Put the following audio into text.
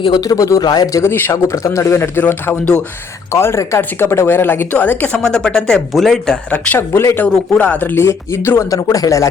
ಗೊತ್ತಿರಬಹುದು, lawyer Jagadish ಹಾಗೂ ಪ್ರಥಮ್ ನಡುವೆ ನಡೆದಿರುವಂತಹ ಒಂದು ಕಾಲ್ ರೆಕಾರ್ಡ್ ಸಿಕ್ಕಾಪಟ್ಟೆ ವೈರಲ್ ಆಗಿತ್ತು. ಅದಕ್ಕೆ ಸಂಬಂಧಪಟ್ಟಂತೆ ಬುಲೆಟ್ ರಕ್ಷಕ್ ಬುಲೆಟ್ ಅವರು ಕೂಡ ಅದರಲ್ಲಿ ಇದ್ರು ಅಂತಲೂ ಕೂಡ ಹೇಳಲಾಗ್ತಿದೆ.